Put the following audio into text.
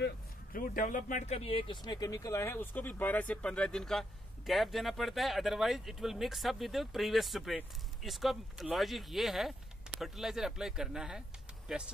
Fruit development का भी एक इसमें केमिकल आया है, उसको भी 12 से 15 दिन का गैप देना पड़ता है, otherwise it will mix up with previous spray. इसका लॉजिक ये है, फर्टिलाइजर अप्लाई करना है, पेस्ट।